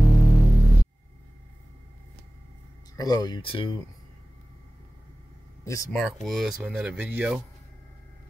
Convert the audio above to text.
Hello YouTube. This is Mark Woods with another video.